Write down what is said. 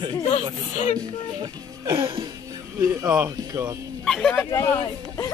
Yeah, oh god. You alright, Dave?